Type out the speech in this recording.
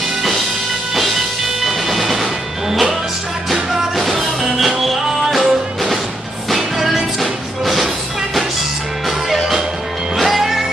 Distracted by the feminine wiles, fingerlips can crush us with a smile.